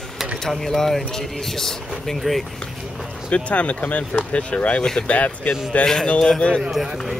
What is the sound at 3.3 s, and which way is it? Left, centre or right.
Speech, left.